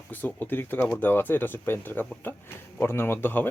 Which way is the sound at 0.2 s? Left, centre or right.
Left.